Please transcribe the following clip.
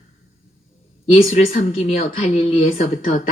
예수를 섬기며 갈릴리에서부터.